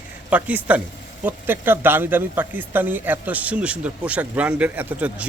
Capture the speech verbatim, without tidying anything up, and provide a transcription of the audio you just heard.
পাকিস্তানি, প্রত্যেকটা দামি দামি পাকিস্তানি এত সুন্দর সুন্দর পোশাক ব্র্যান্ডের এতটা।